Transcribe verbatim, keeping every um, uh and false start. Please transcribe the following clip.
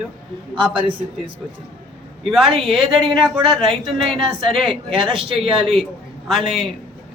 ఆ పరిస్థితి తీసుకొచ్చింది. ఇవాళ ఏది అడిగినా కూడా రైతులైనా సరే అరెస్ట్ చేయాలి, వాళ్ళని.